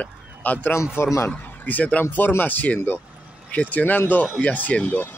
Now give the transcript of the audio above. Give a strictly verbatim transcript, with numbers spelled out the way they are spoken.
A transformar. Y se transforma haciendo, gestionando y haciendo.